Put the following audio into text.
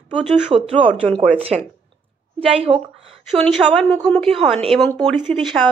প্রচুর শত্রু অর্জন করেছেন। যাই হোক, শনি সবার মুখোমুখি হন এবং পরিস্থিতি।